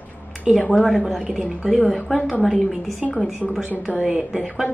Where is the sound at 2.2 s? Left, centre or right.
Centre.